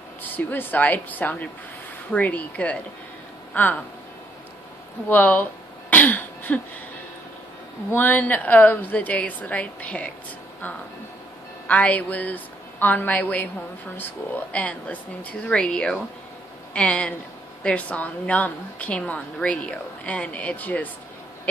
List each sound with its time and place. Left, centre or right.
0.2 s speech: left
5.1 s throat clearing: left
7.9 s speech: left
11.6 s a woman's voice: centre